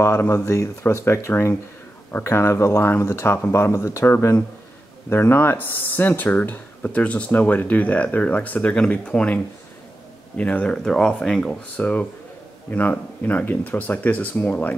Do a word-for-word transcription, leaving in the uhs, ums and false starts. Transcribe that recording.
Bottom of the, the thrust vectoring are kind of aligned with the top and bottom of the turbine. They're not centered, but there's just no way to do that. They're, like I said, they're gonna be pointing, you know, they're, they're off angle. So you're not, you're not getting thrust like this. It's more like